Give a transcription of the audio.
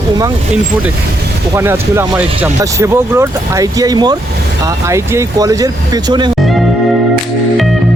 Umang Infotech, ওখানে আজকে হলো আমার এক্সাম। সেবক রোড, আইটিআই মোড়, আইটিআই কলেজের পেছনে।